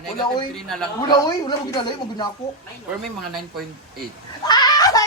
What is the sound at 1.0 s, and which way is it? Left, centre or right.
Speech, centre.